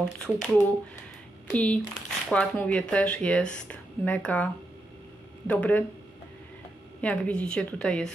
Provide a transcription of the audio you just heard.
cukru i skład, mówię, też jest mega dobry. Jak widzicie, tutaj jest